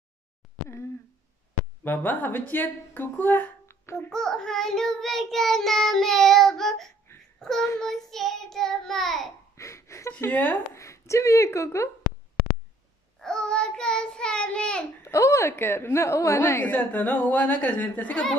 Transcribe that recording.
بابا هبچیت کوکو. کوکو هنو بکنم. کومو. چیه؟ چی بیه کوکو؟ اوه کر سامن. اوه کر نه اوه نه. اوه کر نه اوه نه کر. تسکا.